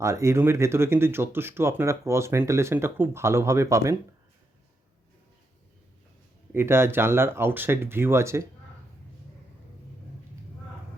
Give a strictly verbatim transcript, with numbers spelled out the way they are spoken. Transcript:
আর এই রুমের ভেতরে কিন্তু যথেষ্ট আপনারা ক্রস ভেন্টিলেশনটা খুব ভালোভাবে পাবেন। এটা জানলার আউটসাইড ভিউ আছে।